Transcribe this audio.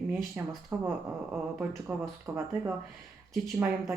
Mięśnia mostkowo-obojczykowo-sutkowatego. Dzieci mają tak